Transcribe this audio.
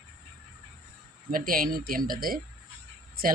வட்டி 580.